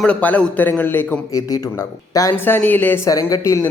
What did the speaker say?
നമ്മൾ പല ഉത്തരങ്ങളിലേക്കും എത്തിയിട്ടുണ്ടാകും. ടാൻസാനിയയിലെ സെറങ്കട്ടിയിൽ.